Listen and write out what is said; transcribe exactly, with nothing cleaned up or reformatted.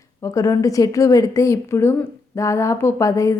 ఒక రెండు చెట్లు పెడితే ఇప్పుడు దాదాపు పదహైదు.